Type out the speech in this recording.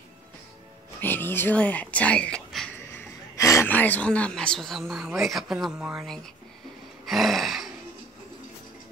Man, he's really that tired. I might as well not mess with him. I wake up in the morning.